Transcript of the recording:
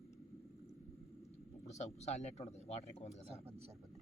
ఇప్పుడు ఉప్పు సాలినట్టు ఉండదు, వాటర్ ఎక్కువ ఉంది కదా. సరిపోద్ది సరిపోద్ది.